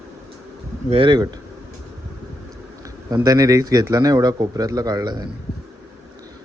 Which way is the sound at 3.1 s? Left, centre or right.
Centre.